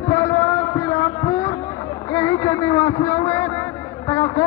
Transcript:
पहलवान श्रीरामपुर यही के निवासी हुए।